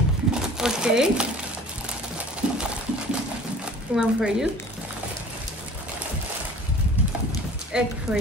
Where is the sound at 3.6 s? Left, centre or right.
Centre.